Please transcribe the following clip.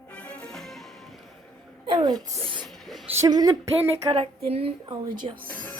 Evet. Şimdi Penny karakterini alacağız.